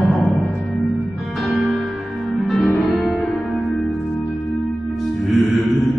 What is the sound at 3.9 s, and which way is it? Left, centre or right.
Music, left.